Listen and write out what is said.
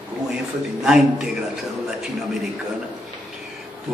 Com ênfase na integração latino-americana.